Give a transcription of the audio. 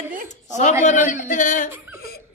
صبر انت.